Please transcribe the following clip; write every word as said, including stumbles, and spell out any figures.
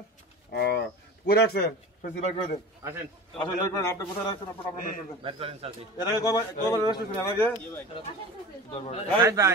আহ, কই রাখছেন? ফেন্সি বের করে দেন। আসেন। আসেন, বের করেন। আপনি কোথায় রাখছেন? আপনার আপনার বের করে দেন। বের করেন চাচি। এর আগে কয়বার কয়বার অ্যারেস্ট হয়েছেন এর আগে? ভাই।